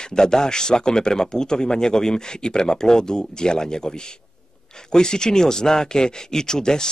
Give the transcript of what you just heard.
Da daš svakome prema putovima njegovim i prema plodu djela njegovih. Koji si činio znake i čudesa.